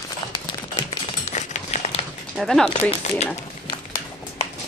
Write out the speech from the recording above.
No, they're not treats, Sienna.